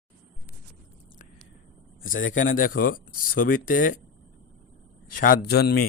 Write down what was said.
আচ্ছা, এখানে দেখো ছবিতে 7 জন মেয়ে।